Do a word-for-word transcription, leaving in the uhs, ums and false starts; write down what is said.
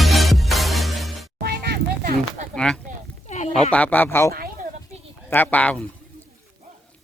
อืมมา เผาปลาปลาเผา ตาปลาผม